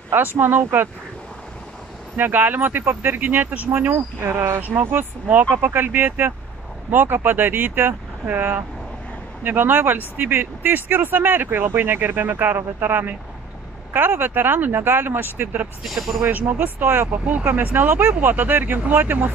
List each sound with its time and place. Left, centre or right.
0.4 s speech: right
2.1 s speech: right
3.9 s speech: right
4.6 s speech: right
15.8 s speech: centre
16.3 s speech: right
17.3 s speech: right